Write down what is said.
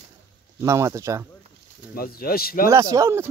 ማሟጠጫ ምላስ ያውነት።